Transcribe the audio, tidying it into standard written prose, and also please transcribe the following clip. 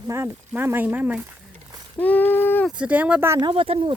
มาใหม่มาใหม่ แสดงว่าบ้านเฮาบ่ทันฮู้